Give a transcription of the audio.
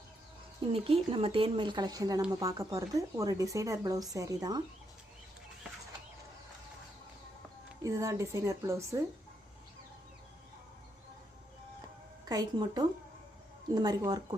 இன்றைக்கி நம்ம தேன்மயில் கலெக்ஷனில் நம்ம பார்க்க போகிறது ஒரு designer blouse saree தான். இதுதான் டிசைனர் ப்ளவுஸு. கைக்கு மட்டும் இந்த மாதிரி ஒர்க்.